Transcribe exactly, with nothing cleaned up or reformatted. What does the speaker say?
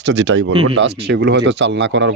যেটাই বলবো ডাস্ট, সেগুলো হয়তো চালনা করার।